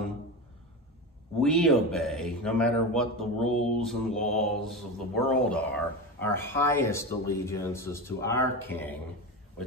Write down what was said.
We obey, no matter what the rules and laws of the world are. Our highest allegiance is to our King, which